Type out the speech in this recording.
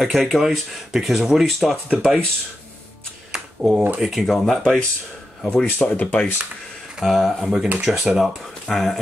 Okay guys, because I've already started the base, or it can go on that base. I've already started the base, and we're going to dress that up.